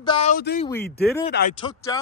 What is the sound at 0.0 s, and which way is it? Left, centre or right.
Speech, centre.